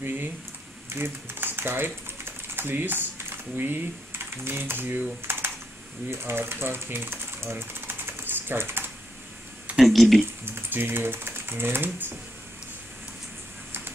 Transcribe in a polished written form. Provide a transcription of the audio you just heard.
We give Skype, please. We need you. We are talking on Skype. Gibi. Do you mind?